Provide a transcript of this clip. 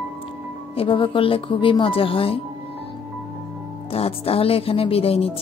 এভাবে করলে খুবই মজা হয়। তো আজ তাহলে এখানে বিদায় নিচ্ছি।